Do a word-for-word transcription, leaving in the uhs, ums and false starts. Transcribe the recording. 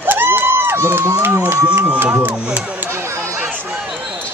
About a nine-yard gain on the play.